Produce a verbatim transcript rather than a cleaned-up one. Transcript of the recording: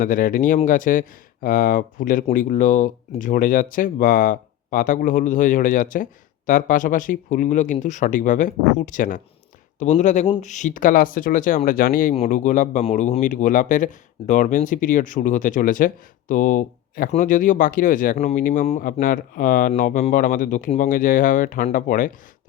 আপনাদের অ্যাডেনিয়াম গাছে ফুলের কুঁড়িগুলো ঝরে যাচ্ছে বা পাতাগুলো হলুদ হয়ে ঝরে যাচ্ছে, তার পাশাপাশি ফুলগুলো কিন্তু সঠিকভাবে ফুটছে না। তো বন্ধুরা দেখুন, শীতকাল আসতে চলেছে, আমরা জানি এই মরু গোলাপ বা মরুভূমির গোলাপের ডরমেন্সি পিরিয়ড শুরু হতে চলেছে। তো এখনও যদিও বাকি রয়েছে, এখনও মিনিমাম আপনার নভেম্বর, আমাদের দক্ষিণবঙ্গে যেভাবে ঠান্ডা পড়ে।